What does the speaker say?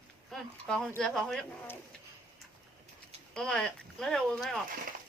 สองคนเหลือสองคนนี้ เอาใหม่ไม่ใช่โอนไม่ออก